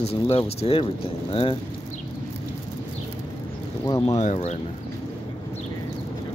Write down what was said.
And levels to everything, man. Where am I at right now?